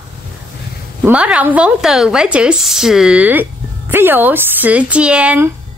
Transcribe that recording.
Mở rộng vốn từ với chữ 时, ví dụ 时间.